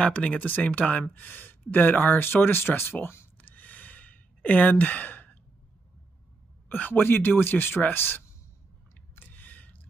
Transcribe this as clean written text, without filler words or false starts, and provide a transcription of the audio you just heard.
Happening at the same time that are sort of stressful. And what do you do with your stress?